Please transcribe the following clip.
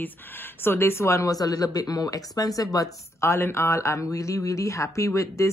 So this one was a little bit more expensive, but all in all, I'm really, really happy with this.